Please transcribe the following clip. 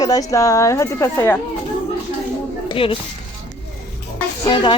Arkadaşlar hadi kasaya. Gidiyoruz. Evet.